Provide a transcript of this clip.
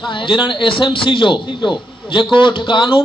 جنھن S M C جو جيڪو قانون.